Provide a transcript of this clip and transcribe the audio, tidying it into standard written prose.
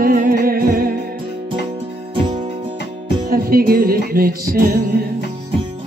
I figured it made sense.